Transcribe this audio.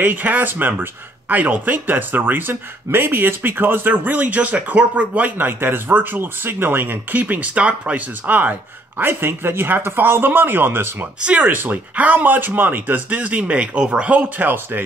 Gay cast members. I don't think that's the reason. Maybe it's because they're really just a corporate white knight that is virtual signaling and keeping stock prices high. I think that you have to follow the money on this one. Seriously, how much money does Disney make over hotel stays,